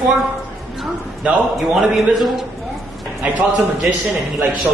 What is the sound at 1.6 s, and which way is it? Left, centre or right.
Speech, centre.